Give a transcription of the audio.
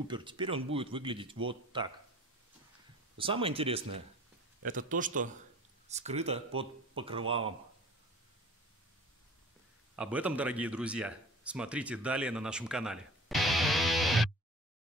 Теперь он будет выглядеть вот так. Самое интересное, это то, что скрыто под покрывалом. Об этом, дорогие друзья, смотрите далее на нашем канале.